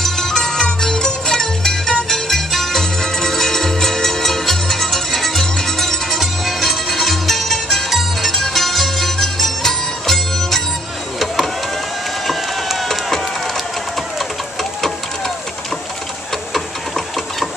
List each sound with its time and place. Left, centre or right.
0.0 s music: centre
2.8 s music: centre
6.1 s music: centre
12.3 s a sound: centre
14.1 s vehicle: centre
16.5 s sewing machine: centre